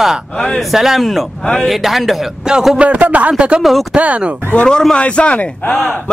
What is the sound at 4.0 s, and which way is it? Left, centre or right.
Speech, right.